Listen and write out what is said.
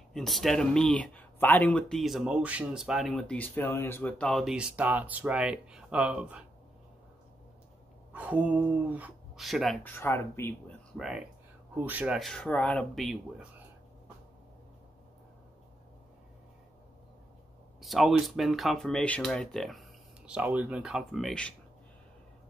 Instead of me fighting with these emotions, fighting with these feelings, with all these thoughts, right, of who should I try to be with, right? Who should I try to be with? It's always been confirmation right there. It's always been confirmation.